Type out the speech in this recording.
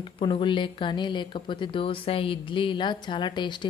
పునుగులు లేక కానీ లేకపోతే దోశ, ఇడ్లీ ఇలా చాలా టేస్టీ.